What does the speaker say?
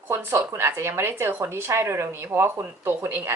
คนโสดคุณอาจจะยังไม่ได้เจอคนที่ใช่เร็วๆนี้ เพราะว่าตัวคุณเองอาจ